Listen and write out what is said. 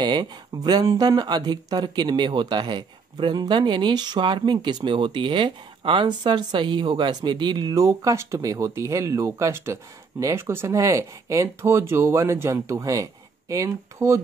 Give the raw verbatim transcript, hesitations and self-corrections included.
वृंदन अधिकतर किन में होता है? वृंदन यानी स्वार्मिंग किस में होती है? आंसर सही होगा इसमें डी, लोकस्ट में होती है, locust. Next question है, एंथोजोवन जंतु हैं। एंथो।